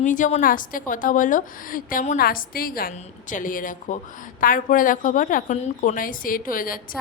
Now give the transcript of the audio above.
তুমি যেমন আস্তে কথা বলো তেমন আস্তেই গান চালিয়ে রাখো। তারপরে দেখো আবার এখন কোনায় সেট হয়ে যাচ্ছে।